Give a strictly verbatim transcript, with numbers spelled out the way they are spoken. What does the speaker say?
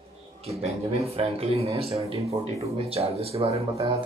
कि Benjamin Franklin ने seventeen forty two में चार्जेस के बारे में बताया।